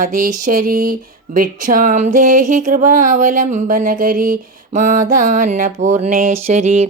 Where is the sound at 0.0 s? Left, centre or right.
Right.